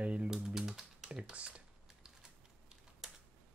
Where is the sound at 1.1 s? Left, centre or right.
Right.